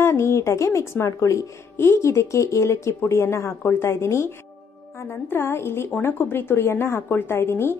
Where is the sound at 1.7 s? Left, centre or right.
Left.